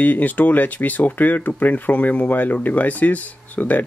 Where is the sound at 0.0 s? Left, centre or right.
Left.